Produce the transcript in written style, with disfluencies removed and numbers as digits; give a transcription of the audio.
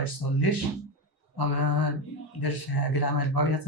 40। আমার দেশ গ্রামের বাড়ি আছে।